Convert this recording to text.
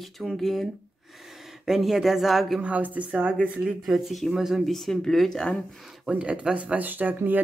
Richtung gehen. Wenn hier der Sarg im Haus des Sarges liegt, hört sich immer so ein bisschen blöd an und etwas, was stagniert.